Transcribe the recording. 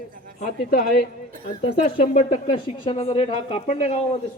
हा तिथं आहे आणि तसाच 100% शिक्षणाचा रेट हा कापडणे गावामध्ये.